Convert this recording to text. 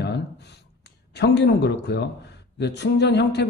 평균은 그렇고요. 충전 형태.